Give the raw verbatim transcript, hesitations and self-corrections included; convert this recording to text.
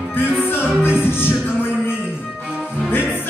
Пятьсот тысяч — это мой минимум.